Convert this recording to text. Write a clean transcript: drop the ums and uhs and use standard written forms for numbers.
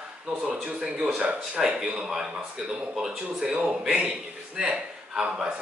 のその抽選業者近いっていうのもありますけども、この抽選をメインにですね販売さ